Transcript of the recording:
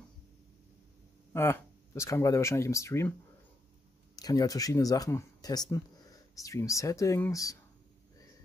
Ah, das kam gerade wahrscheinlich im Stream. Ich kann hier halt verschiedene Sachen testen. Stream Settings.